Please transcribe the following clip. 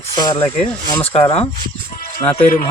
సార్లకి నమస్కారం. నా పేరు.